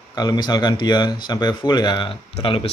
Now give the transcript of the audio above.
Kalau misalkan dia sampai full ya terlalu besar.